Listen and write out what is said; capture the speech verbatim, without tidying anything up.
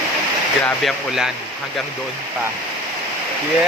Grabe ang ulan. Hanggang doon pa. Yeah.